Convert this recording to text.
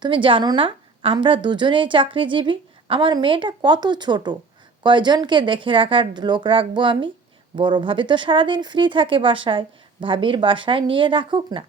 তুমি জানো না আমরা দুজনেই চাকরিজীবী? আমার মেয়েটা কত ছোট, কয়জনকে দেখে রাখার লোক রাখবো আমি? বড় ভাবি তো সারাদিন ফ্রি থাকে বাসায়, ভাবির বাসায় নিয়ে রাখুক না।